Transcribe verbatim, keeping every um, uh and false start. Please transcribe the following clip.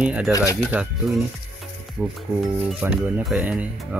Ini ada lagi satu ini buku panduannya kayaknya nih.